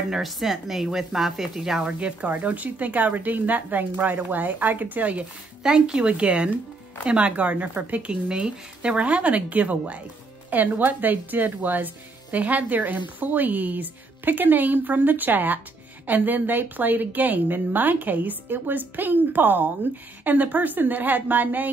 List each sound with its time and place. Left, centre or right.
0.2 s speech: centre
1.8 s a woman's voice: right
5.6 s speech: right
8.1 s a woman's voice: right